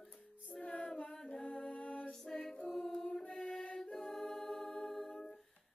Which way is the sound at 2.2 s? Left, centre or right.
Centre.